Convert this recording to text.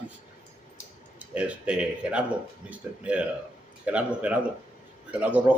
Gerardo, Mr. Gerardo Rojas.